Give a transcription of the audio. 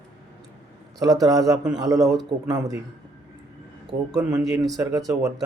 चला तर आज आपण आलेलो आहोत कोकणामध्ये. कोकण म्हणजे निसर्गाचं वरदान.